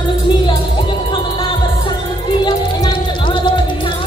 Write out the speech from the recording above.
Is near. If you can come alive, by the time is here. And I ain't got no motherfucking time.